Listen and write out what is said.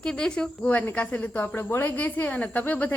દઈશું. ગુવારની કાસેલી તો આપણે બોળાઈ ગઈ છે અને તમે બધા.